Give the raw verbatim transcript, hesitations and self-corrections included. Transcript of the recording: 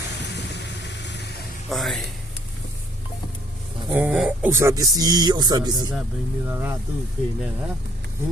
အိုင်ဩဥစ္စာပစ္စည်းဥစ္စာပစ္စည်း ဘိန်းမီလာကသူ့ဖေနဲ့နော်။